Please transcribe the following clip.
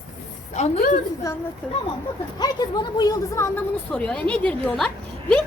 Anlatın, siz anlatın. Tamam, bakın herkes bana bu yıldızın anlamını soruyor. Ya nedir diyorlar. Ve